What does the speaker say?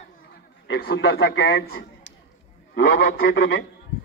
एक सुंदर सा कैच लोगो क्षेत्र में।